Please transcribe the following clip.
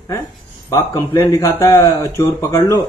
है? बाप कंप्लेन लिखाता है, चोर पकड़ लो।